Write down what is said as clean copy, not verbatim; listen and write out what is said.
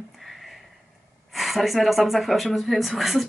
Dadurch, dass wir auch Samstag früh aufstehen müssen für den Zug, ist es